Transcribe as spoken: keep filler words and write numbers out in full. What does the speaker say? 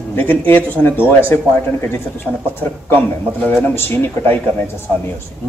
लेकिन ये तुसां ने दो ऐसे पॉइंट हैं कि जित्थे तुसां ने पत्थर कम है, मतलब है ना मशीन की कटाई करने च आसानी होसी।